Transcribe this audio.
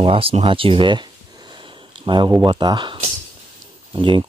Ar, se não já tiver, mas eu vou botar onde eu